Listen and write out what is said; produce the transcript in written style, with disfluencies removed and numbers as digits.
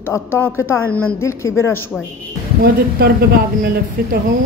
تقطعوا قطع المنديل كبيرة شوية. وادي الطرب بعد ما لفيته اهو.